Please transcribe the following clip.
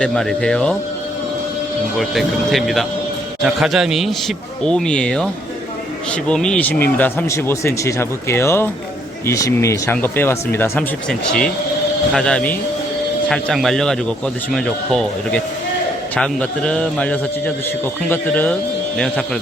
마리 돼요. 볼 때 금태입니다. 자, 가자미 15미에요. 15미, 20미입니다. 35cm 잡을게요. 20미 장거 빼봤습니다. 30cm. 가자미 살짝 말려가지고 꺼드시면 좋고, 이렇게 작은 것들은 말려서 찢어 드시고 큰 것들은 매운탕 끓여.